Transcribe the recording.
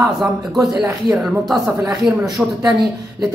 أعظم الجزء الأخير، المنتصف الأخير من الشوط الثاني.